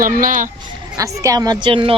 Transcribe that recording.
না আজকে আমার জন্য।